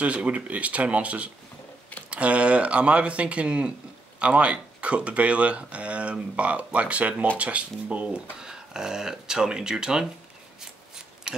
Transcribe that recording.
It's 10 monsters. I'm either thinking I might cut the Veiler, but like I said, more testing will tell me in due time.